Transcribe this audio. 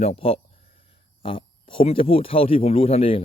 น้องเพราะ ผมจะพูดเท่าที่ผมรู้ท่านเอง